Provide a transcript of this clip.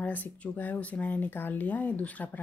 हमारा सिक चुका है, उसे मैंने निकाल लिया है। दूसरा पराठा।